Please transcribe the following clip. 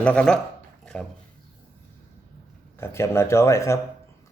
เนาะครับเนาะครับ ครับแคปหน้าจอไว้ครับ